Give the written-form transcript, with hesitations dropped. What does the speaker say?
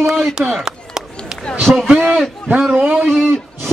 Забувайте, що ви герої.